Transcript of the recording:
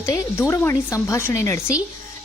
ದೂರವಾಣಿ ಸಂಭಾಷಣೆ ನಡೆಸಿ.